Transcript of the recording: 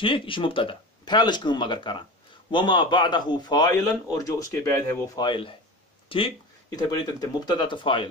ٹھیٖک، یہِ چھُ مبتدا، فعلٕچ کٲم مگر کران۔ وما بعدہ فاعلا، اور جو اس کے بعد ہے وہ فاعل ہے۔ ٹھیٖک، یِتھے پٲٹھۍ ییٚتٮ۪ن تہِ مبتدا تہٕ فاعل۔